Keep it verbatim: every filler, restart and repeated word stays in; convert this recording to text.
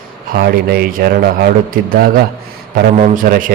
ಹಾಡಿನ ಈ ಚರಣ ಹಾಡುತ್ತಿದ್ದಾಗ ಪರಮಹಂಸರ.